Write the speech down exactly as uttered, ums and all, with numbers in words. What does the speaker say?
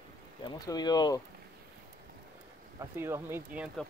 Ya hemos subido casi dos mil quinientos.